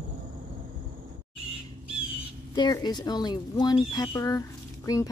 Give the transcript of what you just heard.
There is only one pepper, green